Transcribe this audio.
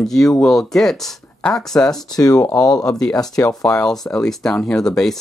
You will get access to all of the STL files, at least down here, the base.